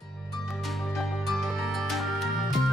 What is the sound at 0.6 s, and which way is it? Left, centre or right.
Music, centre.